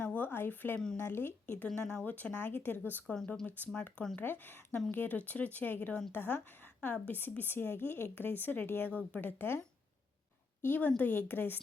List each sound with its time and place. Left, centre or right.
0.0 s a sound: centre
0.9 s speech: left
1.6 s speech: centre
4.2 s speech: left